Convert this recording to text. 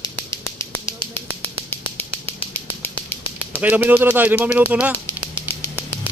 Nakailang minuto na tayo? 5 minuto na.